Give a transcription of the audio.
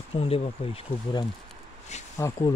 Undeva pe aici coboram. Acolo.